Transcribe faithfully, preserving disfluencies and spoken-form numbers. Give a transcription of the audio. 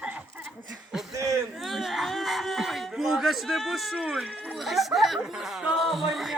Один. Пугач, не бушуй! Вставання!